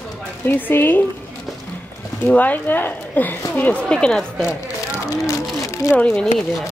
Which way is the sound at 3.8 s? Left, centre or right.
Centre.